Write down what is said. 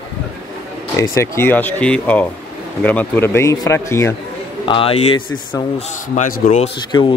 Esse aqui eu acho que, ó, uma gramatura bem fraquinha. Aí esses são os mais grossos que eu